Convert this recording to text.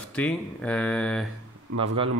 Αυτή, να βγάλουμε.